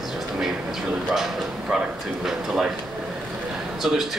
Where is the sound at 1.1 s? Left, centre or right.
Centre.